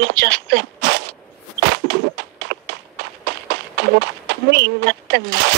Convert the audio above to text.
Жазды.